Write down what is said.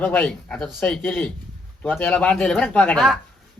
बघ बाई, आता तू सही केली, तू आता याला बांधेल बरं का तुझ्या गाड्याला.